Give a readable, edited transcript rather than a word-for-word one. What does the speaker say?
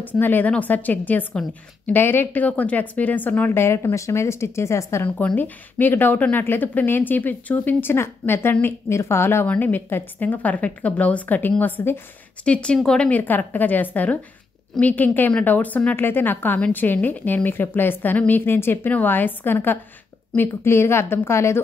వచ్చిందా లేదని ఒకసారి చెక్ చేసుకోండి. డైరెక్ట్గా కొంచెం ఎక్స్పీరియన్స్ ఉన్న వాళ్ళు డైరెక్ట్ మిషన్ మీద స్టిచ్ చేసేస్తారనుకోండి. మీకు డౌట్ ఉన్నట్లయితే ఇప్పుడు నేను చూపించిన మెథడ్ని మీరు ఫాలో అవ్వండి. మీకు ఖచ్చితంగా పర్ఫెక్ట్గా బ్లౌజ్ కటింగ్ వస్తుంది, స్టిచ్చింగ్ కూడా మీరు కరెక్ట్గా చేస్తారు. మీకు ఇంకా ఏమైనా డౌట్స్ ఉన్నట్లయితే నాకు కామెంట్ చేయండి, నేను మీకు రిప్లై ఇస్తాను. మీకు నేను చెప్పిన వాయిస్ కనుక మీకు క్లియర్గా అర్థం కాలేదు.